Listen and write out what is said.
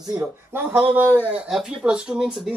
0. Now however, Fe plus 2 means d